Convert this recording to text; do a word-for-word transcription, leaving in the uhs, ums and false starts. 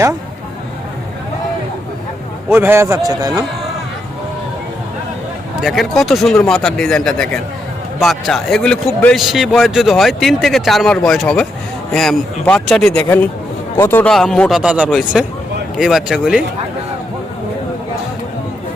ওই ভাইয়া যাচ্ছে, তাই না? দেখেন কত সুন্দর মাথার ডিজাইনটা দেখেন। বাচ্চা এগুলি খুব বেশি বয়স যদি হয়, তিন থেকে চার মাস বয়স হবে। হ্যাঁ, বাচ্চাটি দেখেন কতটা মোটা তাজা রয়েছে এই বাচ্চাগুলি।